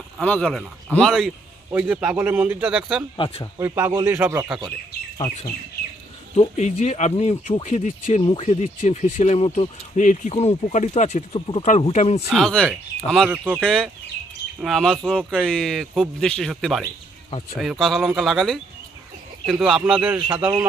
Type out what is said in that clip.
আমার জ্বলে না। আমার ওই যে পাগলের মন্দিরটা দেখছেন? আচ্ছা। ওই পাগলই সব রক্ষা করে। আচ্ছা, তো এই যে আপনি চোখে দিচ্ছেন, মুখে দিচ্ছেন ফেসিয়ালের মতো, এর কি কোনো উপকারিতা আছে? এটা তো total vitamin C. আছে। আমার চোখ এই খুব দৃষ্টিশক্তি বাড়ে। আচ্ছা। এই কাঁচা লঙ্কা লাগালি, কিন্তু আপনাদের সাধারণ।